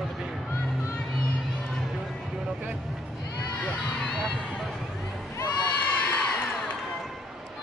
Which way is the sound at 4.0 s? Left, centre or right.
Centre.